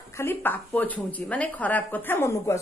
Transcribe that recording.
ଖାଲି ପାପ ଛୁଉଁଛି, ମାନେ ଖରାପ କଥା ମନକୁ।